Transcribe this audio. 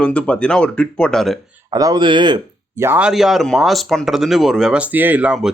வந்து பார்த்தீங்கன்னா ஒரு ட்வீட் போட்டார். அதாவது யார் யார் மாஸ் பண்ணுறதுன்னு ஒரு விவஸ்தையே இல்லாமல் போச்சு.